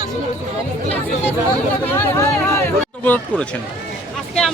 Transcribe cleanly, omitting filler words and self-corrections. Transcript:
অবরোধ করেছেন। আজকে।